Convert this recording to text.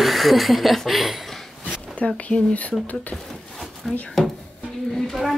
Так, я несу тут. Ой.